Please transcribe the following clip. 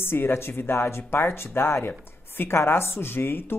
Atividade partidária ficará sujeito